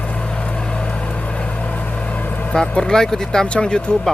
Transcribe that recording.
ฝากกดไลค์กดติดตามช่อง YouTube.